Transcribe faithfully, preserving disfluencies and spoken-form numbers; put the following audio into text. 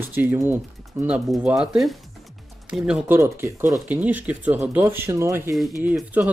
Йому набувати. І в нього короткі, короткі ніжки, в цього довші ноги, і в цього.